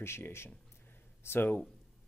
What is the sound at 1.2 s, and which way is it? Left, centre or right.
Speech, left.